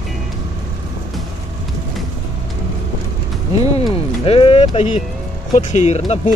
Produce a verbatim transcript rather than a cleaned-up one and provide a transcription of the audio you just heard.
Um he ta hi khaw thlir na hmun.